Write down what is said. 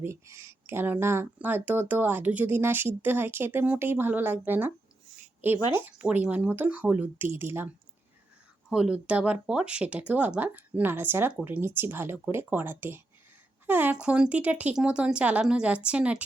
কেননা নয়তো তো আলু যদি না সিদ্ধ হয় খেতে মোটেই ভালো লাগবে না। এবারে পরিমাণ মতন হলুদ দিয়ে দিলাম। হলুদ দেওয়ার পর সেটাকেও আবার নাড়াচাড়া করে নিচ্ছি ভালো করে কড়াতে। হ্যাঁ, খুন্তিটা ঠিক মতন চালানো যাচ্ছে না।